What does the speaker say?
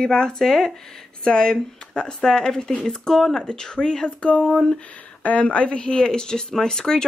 About it. So that's there, everything is gone, like the tree has gone. Over here is just my screwdriver.